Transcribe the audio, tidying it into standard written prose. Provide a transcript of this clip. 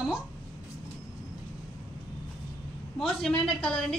Most demanded colour అండి.